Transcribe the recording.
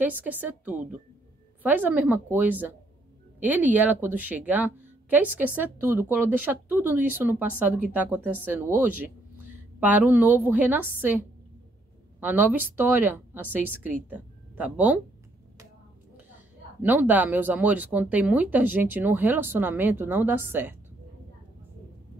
Quer esquecer tudo. Faz a mesma coisa. Ele e ela, quando chegar, quer esquecer tudo, deixar tudo isso no passado que está acontecendo hoje, para o novo renascer. Uma nova história a ser escrita, tá bom? Não dá, meus amores, quando tem muita gente no relacionamento, não dá certo.